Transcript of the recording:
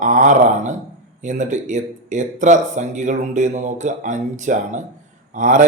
6 ആണ്. എന്നിട്ട് എത്ര സംഖ്യകളുണ്ട് എന്ന് നോക്ക്, 5 ആണ്. 6.